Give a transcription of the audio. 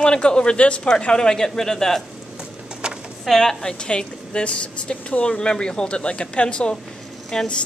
I want to go over this part. How do I get rid of that fat? I take this stick tool. Remember, you hold it like a pencil and